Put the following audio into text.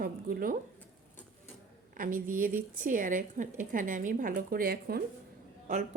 সবগুলো আমি দিয়ে দিচ্ছি। আর এখন এখানে আমি ভালো করে এখন অল্প।